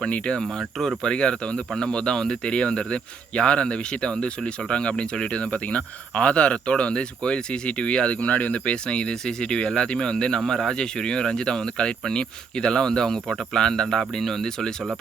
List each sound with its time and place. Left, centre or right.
0.0 s speech: centre